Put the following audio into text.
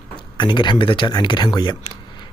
അനുഗ്രഹം വിതച്ചാൽ അനുഗ്രഹം കൊയ്യാം.